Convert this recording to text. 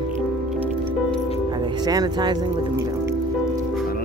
Are they sanitizing? Look at them go.